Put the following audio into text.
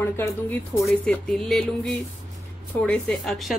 कर दूंगी, थोड़े से तिल ले लूंगी, थोड़े से अक्षत।